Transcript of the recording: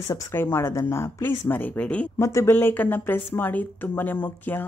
Subscribe ಮಾಡೋದನ್ನು please ಮರಿಬೇಡಿ ಮತ್ತು ಬೆಲ್ಲೈಕನ್ನ ಪ್ರೆಸ್ ಮಾಡಿ, ತುಂಬಾನೇ ಮುಖ್ಯ.